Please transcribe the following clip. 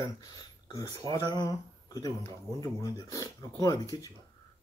그 소화작용 그때 뭔가 뭔지 모르겠는데 약간 궁합이 있겠지.